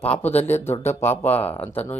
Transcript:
ಪಾಪದಲ್ಲೇ ದೊಡ್ಡ ಪಾಪ ಅಂತಲೂ.